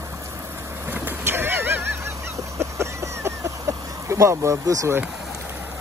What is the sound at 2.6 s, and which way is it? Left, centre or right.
Vehicle, right.